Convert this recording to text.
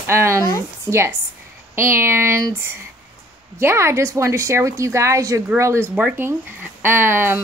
Yes. And yeah, I just wanted to share with you guys, your girl is working.